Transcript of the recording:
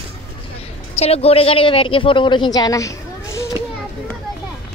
चलो घोड़े गाड़ी में बैठ के फोटो वोटो खिंचाना।